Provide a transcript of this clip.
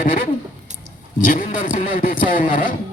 మీరు జమీందారు సినిమాలు తీస్తా ఉన్నారా?